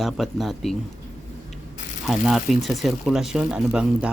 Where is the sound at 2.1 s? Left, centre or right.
Centre.